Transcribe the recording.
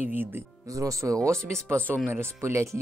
Виды. Взрослые особи способны распылять.